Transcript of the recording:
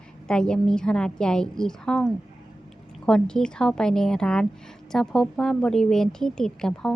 แต่ยังมีขนาดใหญ่อีกห้อง คนที่เข้าไปในร้านจะพบว่าบริเวณที่ติดกับห้อง